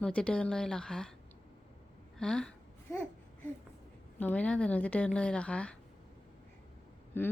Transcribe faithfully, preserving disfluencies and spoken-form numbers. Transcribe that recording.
หนูจะเดินเลยเหรอคะ ฮะ หนูไม่นั่งแต่หนูจะเดินเลยเหรอคะ?